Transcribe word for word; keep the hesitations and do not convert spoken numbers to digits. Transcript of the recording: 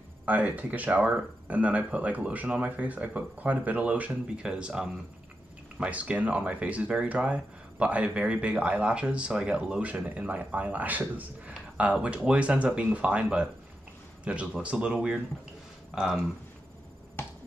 I take a shower and then I put like lotion on my face. I put quite a bit of lotion because um, my skin on my face is very dry, but I have very big eyelashes, so I get lotion in my eyelashes, uh, which always ends up being fine, but it just looks a little weird. Um,